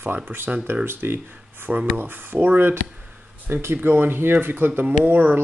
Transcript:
5%. There's the formula for it. And keep going here. If you click the more or